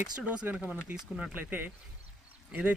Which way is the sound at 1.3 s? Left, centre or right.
Right.